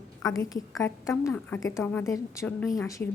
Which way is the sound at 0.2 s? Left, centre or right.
Centre.